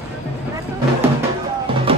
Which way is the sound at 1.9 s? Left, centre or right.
Centre.